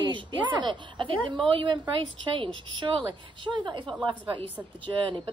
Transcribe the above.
Isn't it? I think the more you embrace change, surely that is what life is about. You said the journey, but